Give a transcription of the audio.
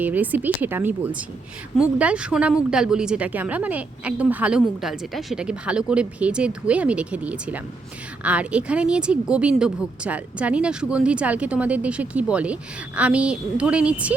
Recipe সেটা আমি বলছি। মুগ ডাল, সোনা মুগ ডাল বলি যেটাকে আমরা, মানে একদম ভালো মুগ ডাল যেটা, সেটাকে ভালো করে ভেজে ধুয়ে আমি রেখে দিয়েছিলাম। আর এখানে নিয়েছি গোবিন্দভোগ চাল। জানি না সুগন্ধি চালকে তোমাদের দেশে কি বলে, আমি ধরে নিচ্ছি।